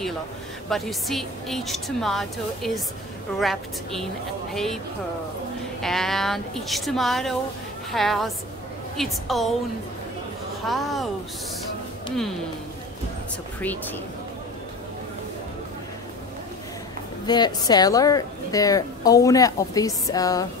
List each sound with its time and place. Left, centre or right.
0.7 s a woman's voice: centre
5.8 s a woman's voice: centre
10.7 s a woman's voice: centre
17.3 s a woman's voice: centre